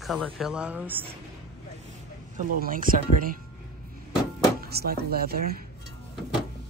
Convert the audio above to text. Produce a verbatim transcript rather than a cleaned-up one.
Colored pillows. The little links are pretty. It's like leather.